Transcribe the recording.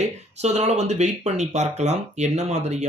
So அதனால வந்து wait பண்ணி பார்க்கலாம் என்ன மாதிரியான.